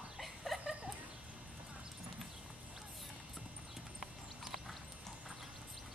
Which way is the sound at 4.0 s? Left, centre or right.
Centre.